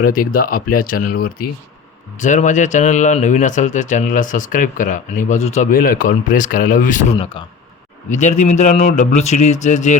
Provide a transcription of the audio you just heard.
परत एकदा आपल्या चॅनलवरती. जर माझ्या चॅनलला नवीन असाल तर चॅनलला सबस्क्राईब करा आणि बाजूचा bell icon press करायला विसरू नका. विद्यार्थी मित्रांनो, WCDचे जे